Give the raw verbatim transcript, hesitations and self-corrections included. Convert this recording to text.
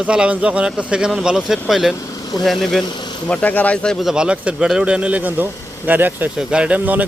চালাবেন, যখন একটা সেকেন্ড হ্যান্ড ভালো সেট পাইলেন, উঠে নেবেন। তোমার টাকা রাই চাই বোঝা, ভালো এক সেট ব্যাটারি উঠে নিলে কিন্তু গাড়ি একশো একশো। গাড়িটা এমনি অনেক।